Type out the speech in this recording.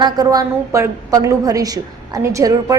કરવાનું પગલું ભરીશું અને જરૂર પડે.